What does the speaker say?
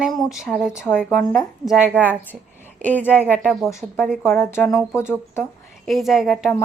মোট 6.5 গন্ডা জায়গা আছে। এই জায়গাটা বসতবাড়ি করার জন্য উপযুক্ত। এই জায়গাটা।